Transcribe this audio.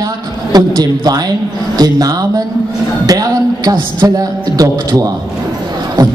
Und dem Wein den Namen Bernkasteler Doktor. Und